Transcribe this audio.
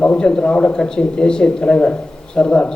பகுஜன் திராவிட கட்சியின் தேசிய தலைவர் சர்தார்.